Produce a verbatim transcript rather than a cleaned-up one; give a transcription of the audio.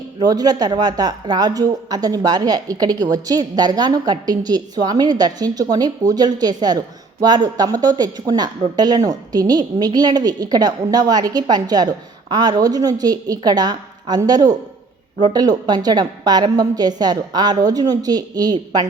రోజుల తర్వాత రాజు, అతని భార్య ఇక్కడికి వచ్చి దర్గాను కట్టించి స్వామిని దర్శించుకొని పూజలు చేశారు. వారు తమతో తెచ్చుకున్న రొట్టెలను తిని మిగిలినవి ఇక్కడ ఉన్నవారికి పంచారు. ఆ రోజు నుంచి ఇక్కడ అందరూ రొట్టెలు పంచడం ప్రారంభం చేశారు. ఆ రోజు నుంచి ఈ పండుగ.